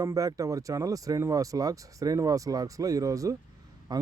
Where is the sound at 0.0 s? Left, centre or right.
Right.